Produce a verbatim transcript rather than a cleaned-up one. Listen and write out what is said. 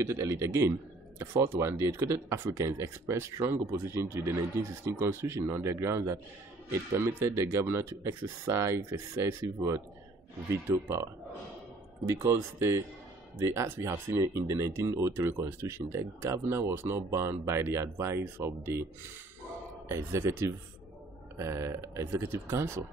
Elite again, the fourth one, the educated Africans expressed strong opposition to the nineteen sixteen Constitution on the grounds that it permitted the governor to exercise excessive what, veto power. Because the, the as we have seen in the nineteen oh three Constitution, the governor was not bound by the advice of the executive, uh, executive council.